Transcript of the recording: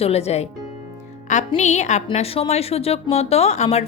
চলে যায়। আপনি আপনার সময় সুযোগ মতো আমার।